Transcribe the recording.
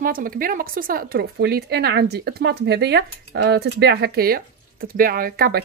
طماطم كبيرة مقصوصة طروف. وليت أنا عندي الطماطم هذيا تتباع هكايا، تتباع كعبه.